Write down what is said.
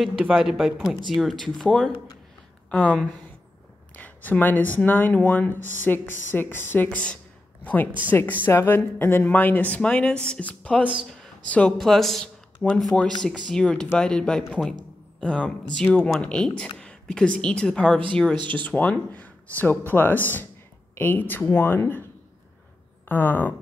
Divided by 0.024. So minus 91666.67, and then minus minus is plus, so plus 1460 divided by 0.018, because e to the power of 0 is just 1, so plus 81.